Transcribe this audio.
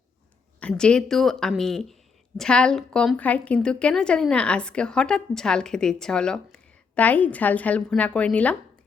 যেহেতু আমি ঝাল কম খাই, কিন্তু কেন জানি না আজকে হঠাৎ ঝাল খেতে ইচ্ছা হলো, তাই ঝাল ঝাল ভুনা করে নিলাম।